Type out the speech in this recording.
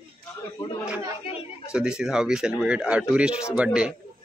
So this is how we celebrate our tourist's birthday.